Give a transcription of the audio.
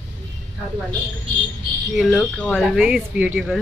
How do I look? You look always beautiful.